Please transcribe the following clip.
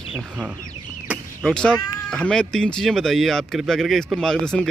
हाँ डॉक्टर साहब, हमें तीन चीज़ें बताइए आप, कृपया करके इस पर मार्गदर्शन।